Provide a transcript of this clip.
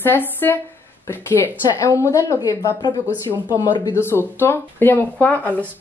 XS, perché, cioè, è un modello che va proprio così un po' morbido sotto. Vediamo qua allo